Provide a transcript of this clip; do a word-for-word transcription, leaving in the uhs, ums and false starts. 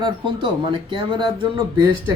Phone তো, মানে ক্যামেরার জন্য বেস্ট।